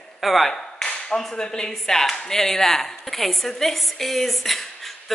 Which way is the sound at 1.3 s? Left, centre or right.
Centre.